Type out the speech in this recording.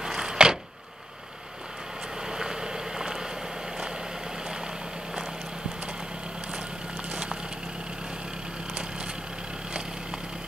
(no speech)